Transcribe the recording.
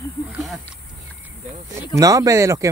No, ve de los que